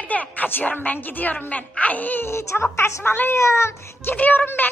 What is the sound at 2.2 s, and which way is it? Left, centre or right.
Speech, left.